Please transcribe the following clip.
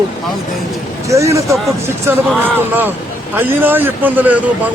చేయని తప్పుకు శిక్ష అనుభవిస్తున్నా, అయినా ఇబ్బంది లేదు.